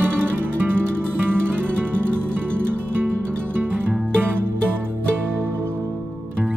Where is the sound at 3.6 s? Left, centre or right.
Right.